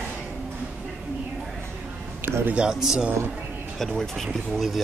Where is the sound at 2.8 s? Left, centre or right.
Centre.